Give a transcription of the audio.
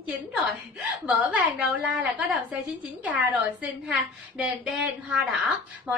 99 rồi. Mở vàng đầu like là có đầm sale 99k rồi, xinh ha. Nền đen hoa đỏ. Màu.